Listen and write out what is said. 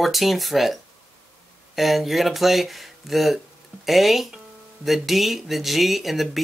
14th fret. And you're going to play the A, the D, the G, and the B.